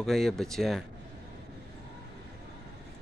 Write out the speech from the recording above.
ये बच्चे हैं।